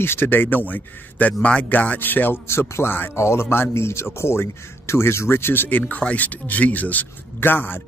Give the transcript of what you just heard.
Peace today, knowing that my God shall supply all of my needs according to his riches in Christ Jesus. God